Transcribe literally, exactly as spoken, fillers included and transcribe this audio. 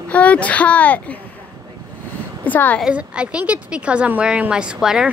Oh, it's hot. It's hot. I think it's because I'm wearing my sweater.